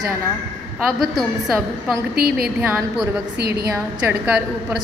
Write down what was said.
जाना। अब तुम सब पंक्ति में ध्यानपूर्वक सीढ़ियाँ चढ़कर ऊपर।